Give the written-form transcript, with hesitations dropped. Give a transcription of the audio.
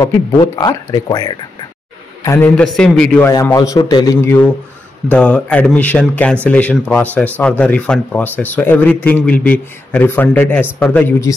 Copy, both are required. And in the same video, I am also telling you the admission cancellation process or the refund process. So everything will be refunded as per the UGC.